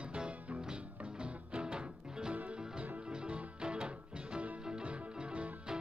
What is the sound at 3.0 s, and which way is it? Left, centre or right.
Music, right.